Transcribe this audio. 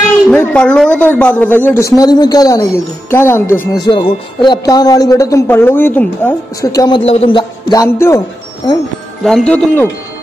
नहीं पढ़ लोगे तो एक बात बताइए, डिक्शनरी में क्या जानेंगे, क्या जानते हो उसमें? इसे रखो। अरे अप्तान वाली बेटा तुम पढ़ लोगे तुम? इसका क्या मतलब है? तुम जानते हो? जानते हो तुम लोग?